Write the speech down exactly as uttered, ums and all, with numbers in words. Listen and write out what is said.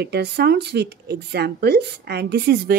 Letter sounds with examples, and this is very